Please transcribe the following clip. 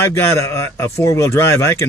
I've got a four-wheel drive, I can